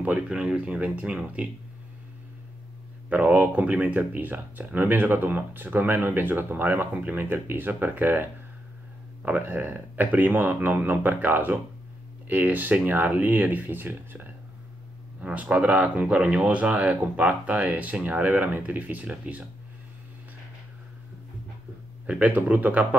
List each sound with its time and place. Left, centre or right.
0.0 s speech: centre
3.1 s speech: right
15.1 s speech: right
22.0 s speech: right